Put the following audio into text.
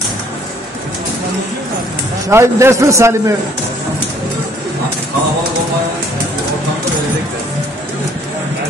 Şahin, ders ver Salim'e. Kalabalık olmayan ortamda verecekler.